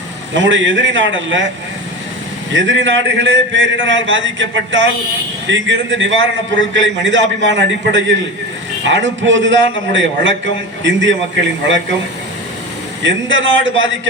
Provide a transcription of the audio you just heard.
நம்முடைய எதிரி நாடல்ல, எதிரி நாடுகளே பேரிடரால் பாதிக்கப்பட்டால் இங்கிருந்து நிவாரணப் பொருட்களை மனிதாபிமான அடிப்படையில் அனுப்புவதுதான் நம்முடைய வழக்கம், இந்திய மக்களின் வழக்கம். எந்த நாடு பாதிக்க